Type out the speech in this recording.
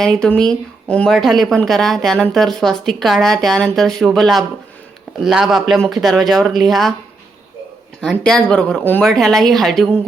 तुम्ही उंबरठा लेपन करा, त्यानंतर स्वस्तिक काढा, त्यानंतर शुभ लाभ लाभ आपल्या मुख्य दरवाजावर लिहा आणि त्याचबरोबर उंबरठ्यालाही हळदी कुंकू.